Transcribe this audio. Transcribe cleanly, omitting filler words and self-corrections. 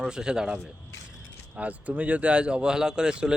এসে দাঁড়াবে। আর তুমি যদি আজ অবহেলা করে চলে।